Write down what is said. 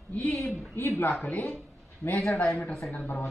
ಈ ಬ್ಲಾಕಲ್ಲಿ major diameter ಸೈಡಲ್ಲಿ ಬರುವಂಥ.